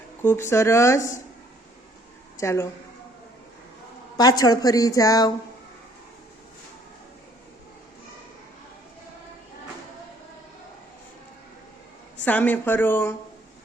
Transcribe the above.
ખૂબ સરસ. ચાલો, પાછળ ફરી જાઓ. સામે ફરો.